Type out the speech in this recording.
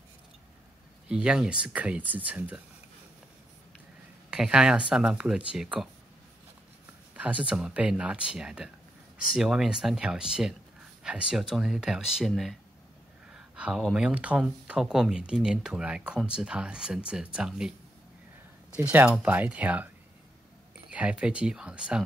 一样也是可以支撑的。可以看一下上半部的结构，它是怎么被拿起来的？是由外面三条线，还是由中间这条线呢？好，我们用透过缅甸粘土来控制它绳子的张力。接下来，我们把一台飞机往上。